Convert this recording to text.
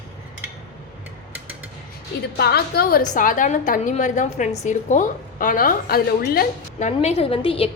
இது பார்க்க ஒரு சாதாரண தண்ணி மாதிரி தான் ஃப்ரெண்ட்ஸ் இருக்கும். ஆனால் அதில் உள்ள நன்மைகள் வந்து.